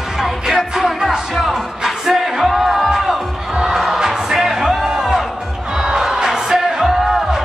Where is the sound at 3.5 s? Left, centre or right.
Centre.